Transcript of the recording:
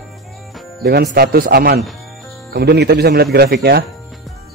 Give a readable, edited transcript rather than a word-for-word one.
Dengan status aman. Kemudian kita bisa melihat grafiknya.